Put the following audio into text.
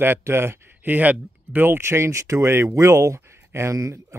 That he had Bill changed to a Will, and